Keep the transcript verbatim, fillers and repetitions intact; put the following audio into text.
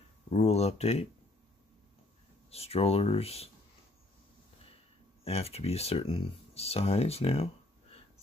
Rule update. Strollers have to be a certain size now.